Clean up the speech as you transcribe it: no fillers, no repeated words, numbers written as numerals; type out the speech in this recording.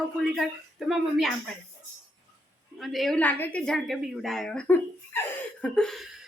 ખુલ્લી કર, તો મારી મમ્મી આમ કરે અને એવું લાગે કે જાણ કે બીવડાયો.